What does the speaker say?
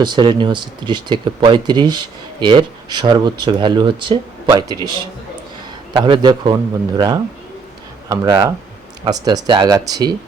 শ্রেণী হচ্ছে 30 থেকে 35, এর সর্বোচ্চ ভ্যালু হচ্ছে 35। তাহলে দেখুন বন্ধুরা, আমরা আস্তে আস্তে আগাচ্ছি।